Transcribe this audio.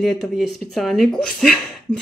Для этого есть специальные курсы.